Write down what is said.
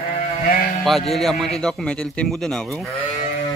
O pai dele e a mãe tem documento, ele tem muda não, viu?